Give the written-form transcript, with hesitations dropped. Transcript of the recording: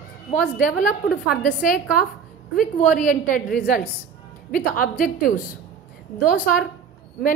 Was developed for the sake of quick oriented results with objectives. Those are.